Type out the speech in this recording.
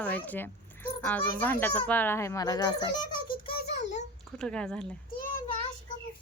लावायचे. अजून भांड्याचा पाळा आहे मला घासाय. काय झालं? कुठं काय झालंय? ते.